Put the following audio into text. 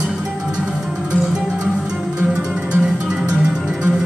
(no speech)